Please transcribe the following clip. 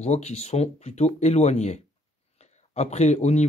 On voit qu'ils sont plutôt éloignés. Après, au niveau